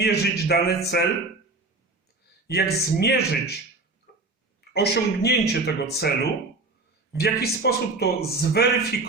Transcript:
Zmierzyć dany cel, jak zmierzyć osiągnięcie tego celu, w jaki sposób to zweryfikować.